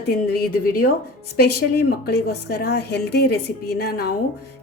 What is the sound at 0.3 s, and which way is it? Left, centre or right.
A woman's voice, left.